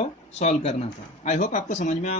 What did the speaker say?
Solve करना था। I hope आपको समझ में।